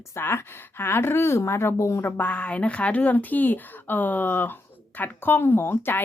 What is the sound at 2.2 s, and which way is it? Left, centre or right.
A woman's voice, centre.